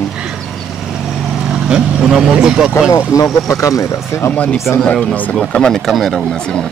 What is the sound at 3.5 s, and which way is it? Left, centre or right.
Speech, left.